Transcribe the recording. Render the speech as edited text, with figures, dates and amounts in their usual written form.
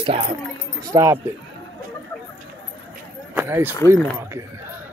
Stop. Stop it. Nice flea market.